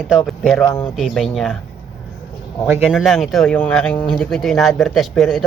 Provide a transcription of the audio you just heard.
Ito, pero ang tibay niya. Okay, ganun lang ito. Yung aking, hindi ko ito ina-advertise, pero ito.